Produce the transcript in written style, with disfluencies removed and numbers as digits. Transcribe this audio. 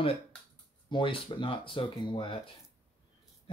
It moist but not soaking wet.